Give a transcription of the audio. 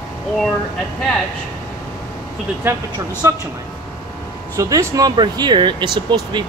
Or attached to the temperature of the suction line. So this number here is supposed to be